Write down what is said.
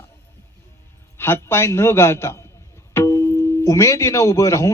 हातपाय न गाळता उमेदीनं उभं राहून.